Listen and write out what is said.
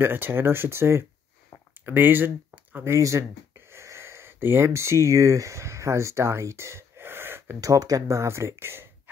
Out of 10, I should say. Amazing, amazing. The MCU has died, and Top Gun Maverick.